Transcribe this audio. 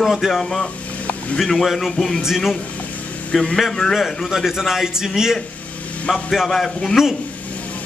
Volontèman, m vin wè nou pou m di nou ke menm lè nou tande se nan Ayiti m ye, m ap travay pou nou.